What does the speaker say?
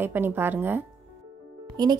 Try பண்ணி பாருங்கள். இன்றைக்கி.